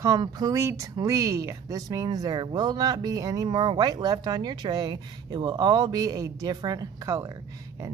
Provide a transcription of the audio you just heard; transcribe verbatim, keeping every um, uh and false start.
Completely. This means there will not be any more white left on your tray. It will all be a different color. And